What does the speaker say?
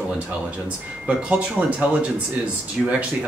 Intelligence, but cultural intelligence is, do you actually have